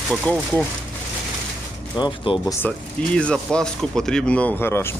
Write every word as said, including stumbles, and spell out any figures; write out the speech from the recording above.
Розпаковку автобуса. І запаску потрібно в гараж.